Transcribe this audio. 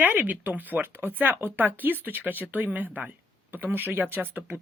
Cherry від Tom Ford, оце ота кісточка чи той мигдаль. Тому що я часто путаю.